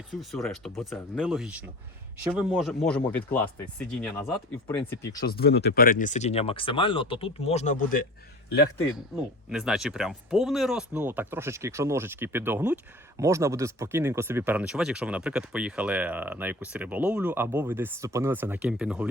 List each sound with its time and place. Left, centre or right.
0.1 s speech: centre
5.2 s speech: left
9.5 s speech: centre